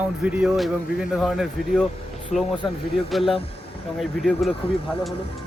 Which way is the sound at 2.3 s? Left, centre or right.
Centre.